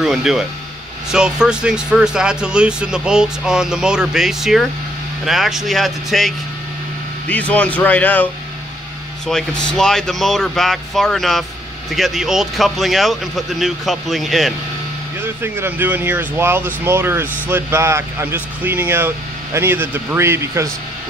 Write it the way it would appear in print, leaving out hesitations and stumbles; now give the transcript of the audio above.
And do it. So first things first, I had to loosen the bolts on the motor base here, and I actually had to take these ones right out so I could slide the motor back far enough to get the old coupling out and put the new coupling in. The other thing that I'm doing here is while this motor is slid back, I'm just cleaning out any of the debris because